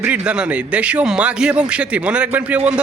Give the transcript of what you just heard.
Hybrid দানা নেই, দেশীয় মাঘি এবং সেতি। মনে রাখবেন প্রিয় বন্ধু।